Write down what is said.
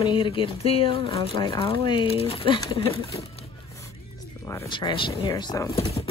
In here to get a deal. I was like, always. There's a lot of trash in here, so.